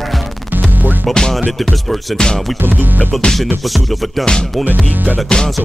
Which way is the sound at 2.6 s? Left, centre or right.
Right.